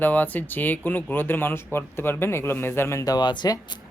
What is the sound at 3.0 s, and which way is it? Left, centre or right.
Speech, left.